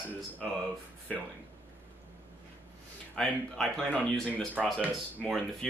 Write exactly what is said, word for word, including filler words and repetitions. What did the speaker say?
Of filling. I'm, I plan on using this process more in the future.